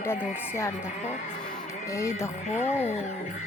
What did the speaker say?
ধরছে। আর দেখো, এই দেখো।